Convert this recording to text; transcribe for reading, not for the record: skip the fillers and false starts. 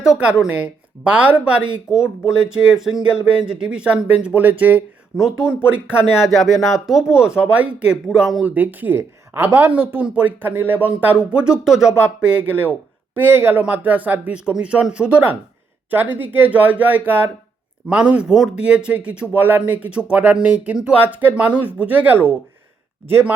কারণে বারবারই কোর্ট বলেছে, single bench, division bench বলেছে নতুন পরীক্ষা নেওয়া যাবে না, তবুও সবাইকে বুড়ো আঙুল দেখিয়ে আবার নতুন পরীক্ষা নিলে এবং তার উপযুক্ত জবাব পেয়ে গেল মাদ্রাস সার্ভিস কমিশন। সুতরাং চারিদিকে জয় জয়কার, মানুষ ভোট দিয়েছে, কিছু বলার নেই, কিছু করার নেই। কিন্তু আজকের মানুষ বুঝে গেল যে।